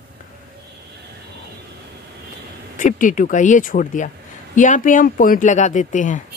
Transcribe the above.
52 का ये छोड़ दिया। यहाँ पे हम पॉइंट लगा देते हैं।